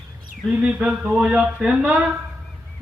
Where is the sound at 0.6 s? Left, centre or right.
Centre.